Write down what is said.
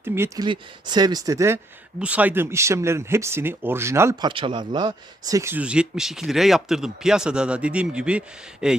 Yetkili serviste de bu saydığım işlemlerin hepsini orijinal parçalarla 872 liraya yaptırdım. Piyasada da dediğim gibi.